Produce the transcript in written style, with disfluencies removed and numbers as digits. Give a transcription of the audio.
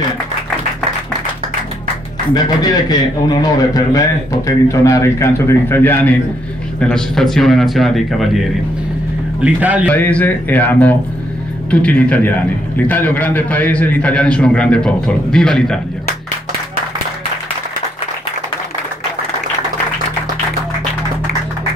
Devo dire che è un onore per me poter intonare il canto degli italiani nell'Associazione Nazionale dei Cavalieri. L'Italia è un paese e amo tutti gli italiani. L'Italia è un grande paese, gli italiani sono un grande popolo. Viva l'Italia!